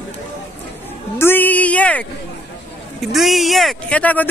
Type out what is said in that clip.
2-1, 2-1 यताको।